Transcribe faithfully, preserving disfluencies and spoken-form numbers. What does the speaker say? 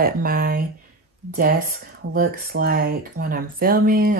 What my desk looks like when I'm filming.